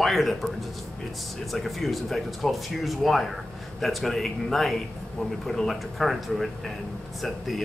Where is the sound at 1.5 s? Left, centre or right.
Centre.